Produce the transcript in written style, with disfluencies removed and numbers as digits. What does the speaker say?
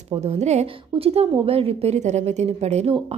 ಅಂದರೆ ಉಚಿತ mobile repair ತರಬೇತಿಯನ್ನು ಪಡೆಯಲು.